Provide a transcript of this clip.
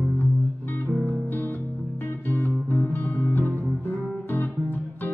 (no speech)